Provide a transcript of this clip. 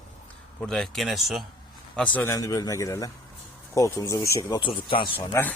Burada gene su. Asıl önemli bölüme gelelim. Koltuğumuza bu şekilde oturduktan sonra.